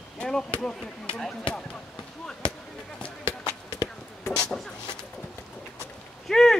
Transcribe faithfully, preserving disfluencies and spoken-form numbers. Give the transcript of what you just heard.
Ia locul, prostule, că îmi în cap. Și!